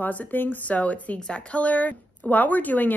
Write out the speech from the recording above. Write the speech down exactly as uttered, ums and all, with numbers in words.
Closet thing, so it's the exact color. While we're doing it,